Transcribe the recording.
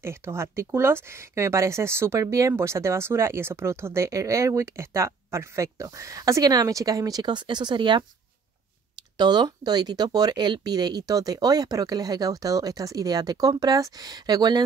Estos artículos que me parece súper bien, bolsas de basura y esos productos de Airwick está perfecto. Así que nada, mis chicas y mis chicos, eso sería todo, toditito por el videito de hoy. Espero que les haya gustado estas ideas de compras. Recuerden